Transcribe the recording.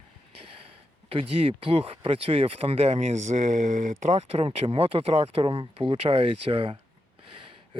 Тоді плуг працює в тандемі з трактором чи мототрактором. Получається.